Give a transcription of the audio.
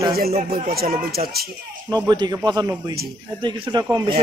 যে 90-95 চাচ্ছি। 90 থেকে 95, এতে কিছুটা কম বেশি।